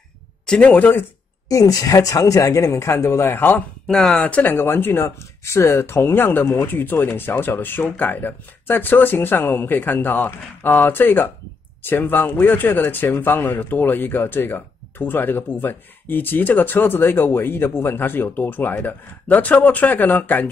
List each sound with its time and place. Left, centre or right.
0.5 s speech: centre
1.5 s speech: left